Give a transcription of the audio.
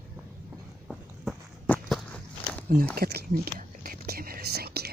On est au quatrième, les gars. Le quatrième et le cinquième.